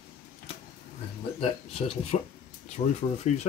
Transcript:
And let that settle through for a few seconds.